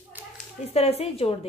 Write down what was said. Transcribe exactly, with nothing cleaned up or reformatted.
इस तरह से जोड़ दें।